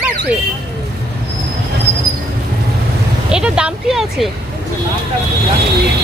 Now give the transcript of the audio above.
আছে? এটার দাম কি আছে?